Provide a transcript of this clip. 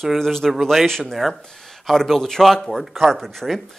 So there's the relation there. How to build a chalkboard, carpentry.